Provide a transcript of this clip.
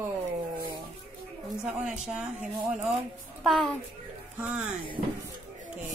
Unsa na siya? Himuon og Pan. Pan. Okay.